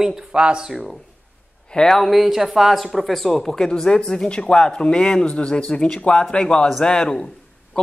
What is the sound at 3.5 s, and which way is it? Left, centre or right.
Speech, centre.